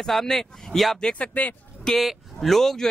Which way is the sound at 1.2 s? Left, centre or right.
Left.